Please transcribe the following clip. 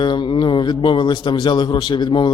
Ну, відмовились там, взяли гроші, відмовились.